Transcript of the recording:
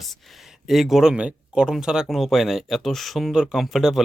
এই গরমে কটন ছাড়া কোনো উপায় নাই, এত সুন্দর কমফোর্টেবল।